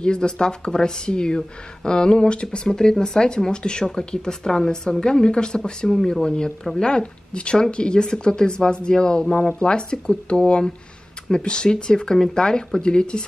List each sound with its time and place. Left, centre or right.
0.0 s speech: left
5.9 s speech: centre